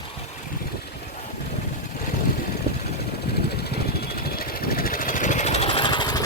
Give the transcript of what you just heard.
(no speech)